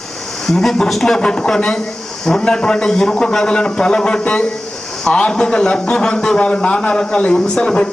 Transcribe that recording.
ఇది దృష్టిలో పెట్టుకొని ఉన్నటువంటి ఇరుకు గదులను పలగొట్టి ఆర్థిక లబ్ధి పొంది వాళ్ళు నానా రకాల హింసలు పెట్టి.